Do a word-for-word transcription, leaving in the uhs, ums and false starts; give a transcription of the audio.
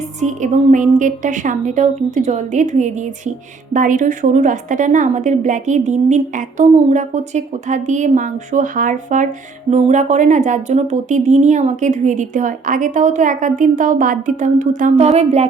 এসেছি এবং মেন গেটটার সামনেটাও কিন্তু জল দিয়ে ধুয়ে দিয়েছি। বাড়ির ওই সরু রাস্তাটা না আমাদের ব্ল্যাকেই দিন দিন এত নোংরা করছে, কোথা দিয়ে মাংস হাড় ফাড় নোংরা করে না, যার জন্য প্রতিদিনই আমাকে ধুয়ে দিতে হয়। আগে তাও তো এক আধ দিন তাও বাদ দিতাম, ধুতাম, তবে ব্ল্যাক।